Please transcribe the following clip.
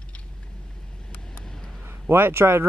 Wyatt tried